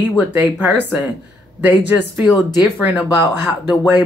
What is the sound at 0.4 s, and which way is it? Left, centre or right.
Speech, right.